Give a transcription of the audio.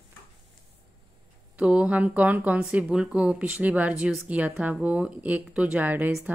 तो हम कौन कौन से बुल को पिछली बार यूज़ किया था, वो एक तो जायडस था।